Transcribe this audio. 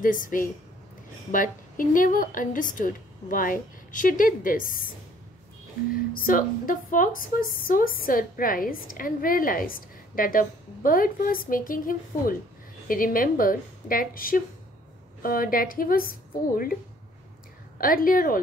This way. But he never understood why she did this. So the fox was so surprised and realized that the bird was making him fool. He remembered that he was fooled earlier.